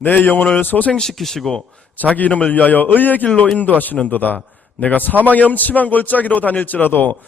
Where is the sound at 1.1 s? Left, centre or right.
Centre.